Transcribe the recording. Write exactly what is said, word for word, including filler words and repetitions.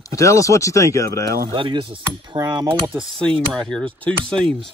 Tell us what you think of it, Alan. Buddy, this is some prime. I want the seam right here. There's two seams.